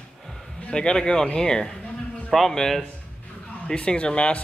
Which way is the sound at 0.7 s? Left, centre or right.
Left.